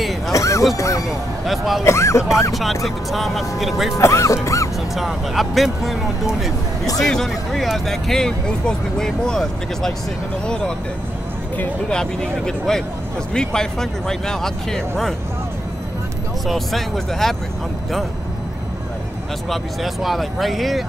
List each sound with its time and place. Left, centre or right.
0.3 s music: left
0.7 s speech: left
1.5 s speech: centre
1.9 s speech: left
2.5 s speech: centre
4.0 s speech: left
4.9 s speech: centre
11.9 s speech: centre
16.4 s speech: centre
19.5 s speech: centre